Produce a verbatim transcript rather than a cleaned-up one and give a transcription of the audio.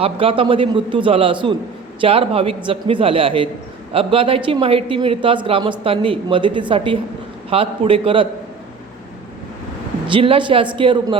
अपघातामध्ये मृत्यू झाला असून चार भाविक जखमी झाले आहेत. अपघाताची माहिती मिळताच ग्रामस्थांनी मदतीसाठी हात पुढे करत जिल्हा शासकीय रुग्णालयात.